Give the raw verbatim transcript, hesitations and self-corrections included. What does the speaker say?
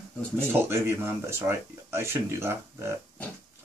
It was me. Just talked over you, man, but it's alright. I shouldn't do that, but.